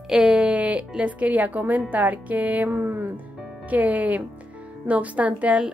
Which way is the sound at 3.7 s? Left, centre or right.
Right.